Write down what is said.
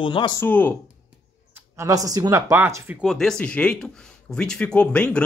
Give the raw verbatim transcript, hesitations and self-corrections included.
O nosso, a nossa segunda parte ficou desse jeito. O vídeo ficou bem grande.